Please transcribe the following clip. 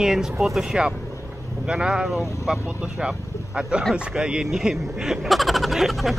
Yin's Photoshop. Kung ganahan mo pa Photoshop ato sa kay Yin Yin.